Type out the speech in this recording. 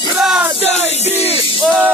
Правда й біль!